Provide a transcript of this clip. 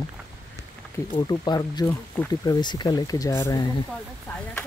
कि O2 park जो कुटी प्रवेशिका लेके जा रहे हैं।